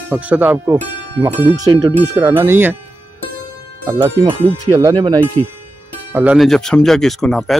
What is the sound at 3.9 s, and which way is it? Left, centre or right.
Speech, centre.